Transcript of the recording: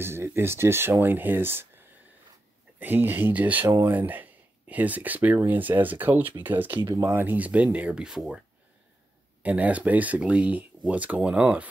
It's just showing his, he just showing his experience as a coach, because keep in mind, he's been there before. And that's basically what's going on.